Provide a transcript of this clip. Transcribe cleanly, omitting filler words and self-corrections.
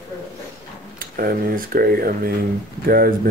I mean, it's great. I mean, guys been.